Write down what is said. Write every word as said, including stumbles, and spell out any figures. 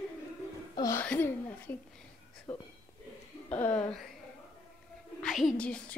Oh, they're laughing. So, uh, I just.